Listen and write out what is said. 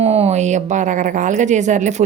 ఈ అబ్బా రకరకాలుగా చేశారులే.